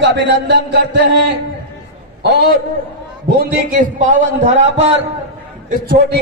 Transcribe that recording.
अभिनंदन करते हैं और बूंदी की इस पावन धरा पर इस छोटी।